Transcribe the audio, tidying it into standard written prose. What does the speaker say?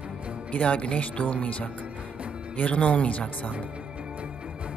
Bir daha güneş doğmayacak, yarın olmayacak sandım.